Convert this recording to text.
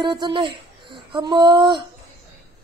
తిరుగుతున్నాయి. అమ్మో.